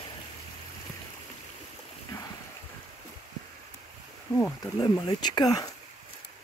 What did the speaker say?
No, tahle je malička.